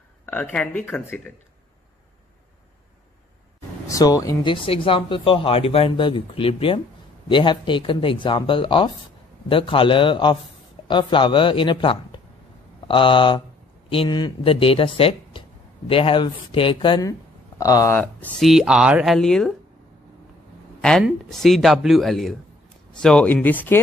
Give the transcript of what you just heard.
can be considered. So in this example for Hardy-Weinberg equilibrium, they have taken the example of the color of a flower in a plant. In the data set, they have taken CR allele and CW allele. So in this case,